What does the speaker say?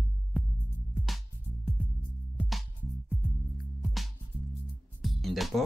In the box.